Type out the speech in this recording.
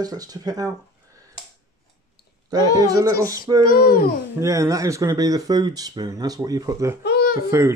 Let's tip it out. There is a little spoon. Yeah, and that is going to be the food spoon. That's what you put the food.